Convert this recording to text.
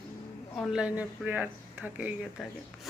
অনলাইনে প্রেয়ার থাকে, ইয়ে থাকে।